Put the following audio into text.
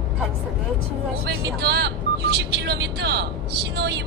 단속에 주의하십시오. 500m 앞 60km 신호.